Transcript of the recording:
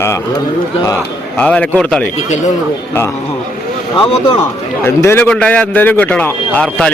ആ വിലക്ക് കൊടുത്താളി. ആ എന്തേലും കൊണ്ടായാ എന്തേലും കിട്ടണം. ആർത്താൽ.